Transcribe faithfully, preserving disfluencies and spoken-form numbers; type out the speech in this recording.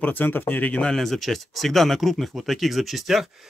процентов не оригинальная запчасть. Всегда на крупных вот таких запчастях.